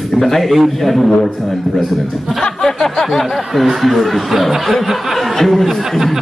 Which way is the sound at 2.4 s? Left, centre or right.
Centre.